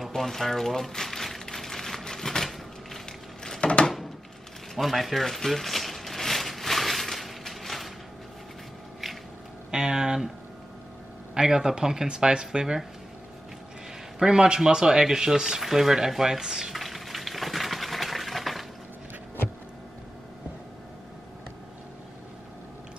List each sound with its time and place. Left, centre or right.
0.1 s crumpling: centre
3.8 s a sound: centre
9.7 s speech: centre
11.3 s speech: centre
14.2 s speech: centre
16.7 s a sound: centre